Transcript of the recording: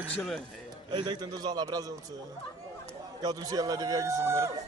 Chile. Ej, tak ten to vzal na Brazilce. Kámo, to už je ledový jak zmrt.